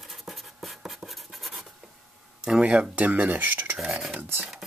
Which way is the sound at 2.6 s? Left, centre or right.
Right.